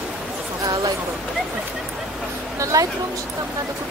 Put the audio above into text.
Lightroom. На Lightroom же там надо.